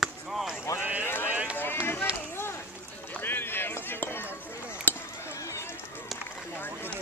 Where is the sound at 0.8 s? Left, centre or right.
Right.